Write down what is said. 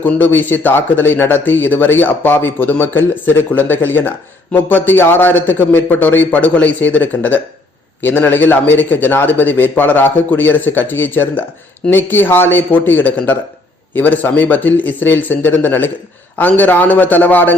குண்டு வீசி தாக்குதலை நடத்தி இதுவரை அப்பாவி பொதுமக்கள், சிறு குழந்தைகள் என 36,000க்கும் மேற்பட்டோரை படுகொலை செய்திருக்கின்றது. இந்த நிலையில் அமெரிக்க ஜனாதிபதி வேட்பாளராக குடியரசுக் கட்சியைச் சேர்ந்த நிக்கி ஹாலே போட்டியிடுகின்றனர். இவர் சமீபத்தில் இஸ்ரேல் சென்றிருந்த நிலையில் அங்கு ராணுவ தளவாடங்கள்.